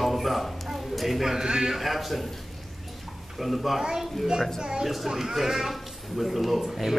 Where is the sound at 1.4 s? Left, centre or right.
Right.